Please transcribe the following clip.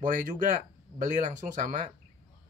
Boleh juga beli langsung sama